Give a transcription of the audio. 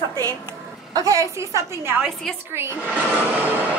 Something. Okay, I see something now. I see a screen.